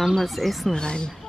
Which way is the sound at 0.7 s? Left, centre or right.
Left.